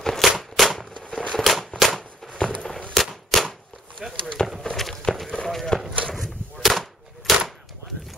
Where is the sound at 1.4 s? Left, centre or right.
Centre.